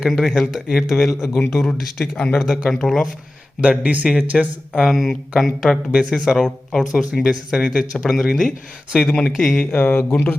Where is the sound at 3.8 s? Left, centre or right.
Right.